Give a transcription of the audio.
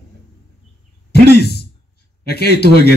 Please, rekei tũhoge.